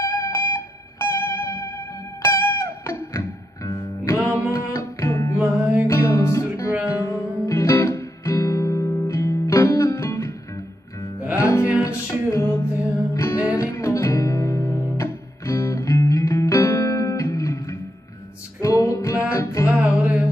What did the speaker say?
Mama put my guns to the ground. I can't shoot them anymore. It's cold black cloud.